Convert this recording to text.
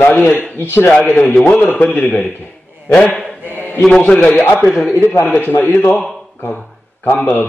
나중에 이치를 알게 되면 이제 원으로 번지는 거예요, 이렇게. 예? 이 목소리가 이게 앞에서 이렇게 하는 것지만 이래도 가고, 간법.